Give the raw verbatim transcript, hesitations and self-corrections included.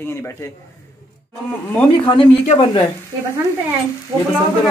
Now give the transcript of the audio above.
नहीं बैठे। मम्मी खाने में ये क्या बन रहा है? ये बसंत है, वो ये बसंत।